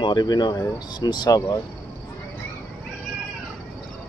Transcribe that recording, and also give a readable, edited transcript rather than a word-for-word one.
हमारे बिना है शमशाबाद।